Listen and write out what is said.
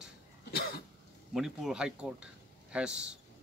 Manipur High Court has